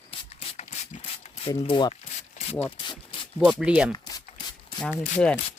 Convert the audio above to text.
เป็นบวบ บวบเหลี่ยม นะเพื่อนๆ